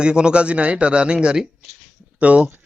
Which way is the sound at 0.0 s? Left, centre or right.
Right.